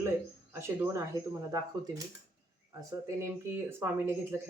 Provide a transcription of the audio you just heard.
असे दोन आहे, तुम्हाला दाखवते मी. असं ते नेमकी स्वामीने घेतलं.